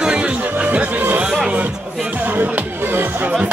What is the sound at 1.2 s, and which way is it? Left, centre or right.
Music, centre.